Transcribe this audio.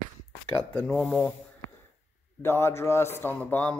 Got the normal Dodge rust on the bottom.